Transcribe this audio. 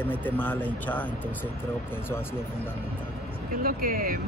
Mete más a la hinchada, entonces creo que eso ha sido fundamental. ¿Qué es lo que